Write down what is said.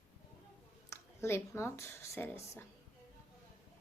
Lip Note serisi.